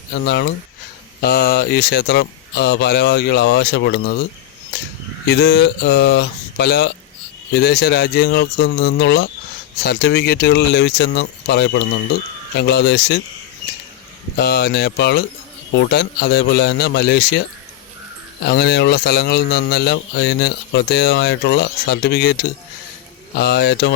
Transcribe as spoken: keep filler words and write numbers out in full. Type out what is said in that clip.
എന്നാണ് ആ, ഈ ക്ഷേത്രം ആ, ഭാരവാഹികൾ അവകാശപ്പെടുന്നത്. ഇത് ആ, പല വിദേശ രാജ്യങ്ങൾക്ക് നിന്നുള്ള സർട്ടിഫിക്കറ്റുകൾ ലഭിച്ചെന്ന് പറയപ്പെടുന്നുണ്ട്. ബംഗ്ലാദേശ്, ആ, നേപ്പാൾ, ഭൂട്ടാൻ, അതേപോലെ തന്നെ മലേഷ്യ, അങ്ങനെയുള്ള സ്ഥലങ്ങളിൽ നിന്നെല്ലാം അതിന് പ്രത്യേകമായിട്ടുള്ള സർട്ടിഫിക്കറ്റ് ആ, ഏറ്റവും.